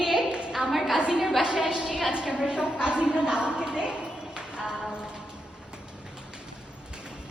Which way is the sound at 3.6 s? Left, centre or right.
Right.